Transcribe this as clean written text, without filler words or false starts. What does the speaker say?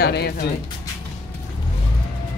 जा रहे हैं।